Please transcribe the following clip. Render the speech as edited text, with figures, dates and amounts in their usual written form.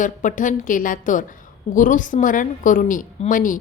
पठण केला तर गुरुस्मरण करुनी मनी.